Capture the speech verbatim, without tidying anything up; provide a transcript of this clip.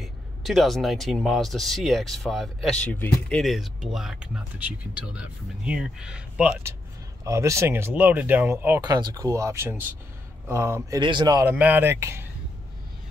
two thousand nineteen Mazda C X five S U V. It is black, not that you can tell that from in here, but uh, this thing is loaded down with all kinds of cool options. Um, it is an automatic.